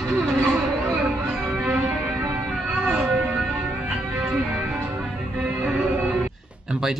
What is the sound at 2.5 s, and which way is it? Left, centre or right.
Music, centre.